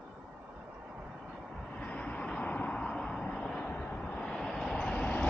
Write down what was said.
(no speech)